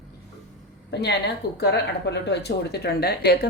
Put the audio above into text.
അപ്പം ഞാൻ കുക്കർ അടുപ്പിലോട്ട് വെച്ച് കൊടുത്തിട്ടുണ്ട്. ഇതിലേക്ക്